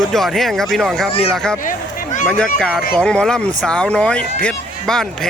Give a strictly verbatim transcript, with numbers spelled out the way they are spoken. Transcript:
สุดยอดแห้งครับพี่น้องครับนี่แหละครับ บรรยากาศของหมอลำสาวน้อยเพชรบ้านแพ